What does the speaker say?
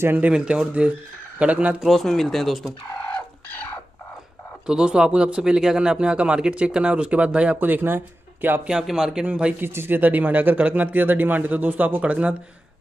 अंडे मिलते हैं और कड़कनाथ क्रॉस में मिलते हैं दोस्तों। तो दोस्तों आपको सबसे पहले क्या करना है, अपने यहाँ का मार्केट चेक करना है और उसके बाद भाई आपको देखना है कि आपके यहाँ के मार्केट में भाई किस चीज़ की ज़्यादा डिमांड है। अगर कड़कनाथ की ज़्यादा डिमांड है तो दोस्तों आपको कड़कनाथ।